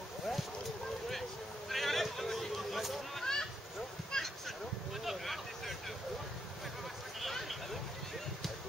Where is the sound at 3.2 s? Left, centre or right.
Centre.